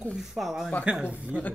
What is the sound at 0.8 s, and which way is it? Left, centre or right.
Speech, centre.